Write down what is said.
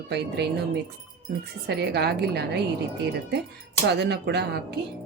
ಇದ್ದರೆ, ಇನ್ನೂ ಮಿಕ್ಸಿ ಸರಿಯಾಗಿ ಆಗಿಲ್ಲ ಅಂದರೆ ಈ ರೀತಿ ಇರುತ್ತೆ. ಸೊ ಅದನ್ನು ಕೂಡ ಹಾಕಿ.